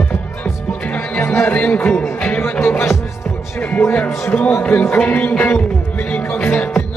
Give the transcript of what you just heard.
Potem spotkania na rynku, miłe towarzystwo, ciepło jak przy domowym kominku. Mini koncerty.